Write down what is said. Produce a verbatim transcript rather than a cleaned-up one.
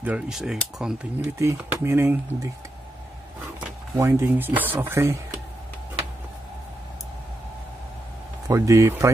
There is a continuity, meaning the winding is okay for the primary.